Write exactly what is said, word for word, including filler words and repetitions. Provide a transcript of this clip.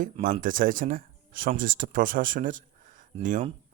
মানতে চাইছে না সংশ্লিষ্ট প্রশাসনের নিয়ম।